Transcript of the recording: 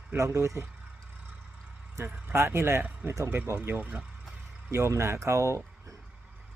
ลองดูสิ นะพระนี่แหละไม่ต้องไปบอกโยมหรอก โยมนะเขา